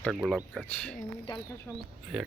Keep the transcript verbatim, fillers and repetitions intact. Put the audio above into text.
একটা গোলাপ গাছ। এমনি ডালটা। এই।